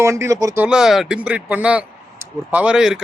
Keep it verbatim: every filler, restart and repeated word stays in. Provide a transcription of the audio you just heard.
வண்டியில் பொறுத்தவரை dim right பண்ணால் ஒரு பவரே இருக்கு.